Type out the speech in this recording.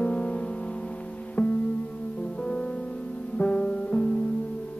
(no speech)